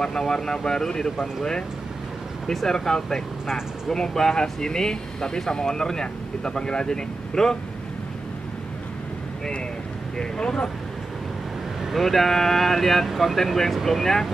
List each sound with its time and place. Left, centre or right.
0.2 s speech: centre
2.7 s speech: centre
10.1 s speech: left
11.9 s speech: centre
13.1 s speech: centre